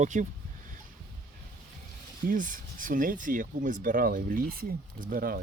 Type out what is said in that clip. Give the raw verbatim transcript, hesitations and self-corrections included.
Років із суниці, яку ми збирали в лісі, збирали.